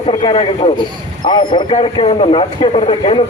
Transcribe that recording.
ಸರ್ಕಾರ ಆಗಿರ್ಬೋದು, ಆ ಸರ್ಕಾರಕ್ಕೆ ಒಂದು ನಾಚಿಕೆ ಬರ್ಬೇಕು. ಏನು?